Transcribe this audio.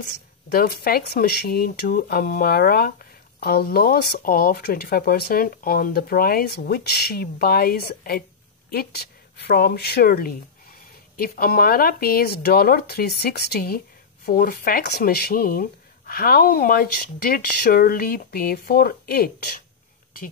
The fax machine to Amara a loss of 25% on the price which she buys it from Shirley. If Amara pays $360 for fax machine, how much did Shirley pay for it?